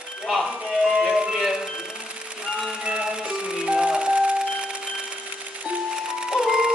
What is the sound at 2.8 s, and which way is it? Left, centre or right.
Music, right.